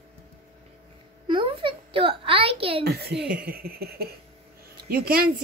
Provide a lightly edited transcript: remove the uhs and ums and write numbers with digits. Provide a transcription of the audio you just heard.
Move it so I can see. You can't.